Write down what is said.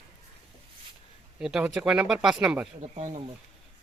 এটা হচ্ছে কয় নাম্বার? 5 নাম্বার। এটা 5 নম্বর।